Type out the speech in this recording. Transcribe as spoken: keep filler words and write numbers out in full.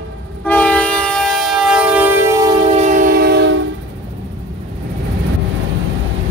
(no speech)